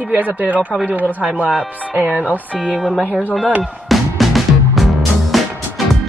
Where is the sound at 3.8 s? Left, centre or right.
Centre.